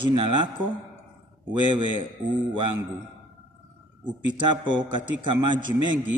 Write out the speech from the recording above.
Jina lako, wewe u wangu. Upitapo katika maji mengi.